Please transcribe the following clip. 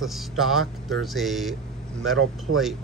The stock, there's a metal plate.